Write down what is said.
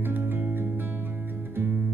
(no speech)